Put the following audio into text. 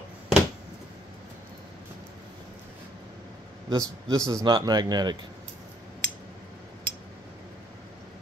This is not magnetic.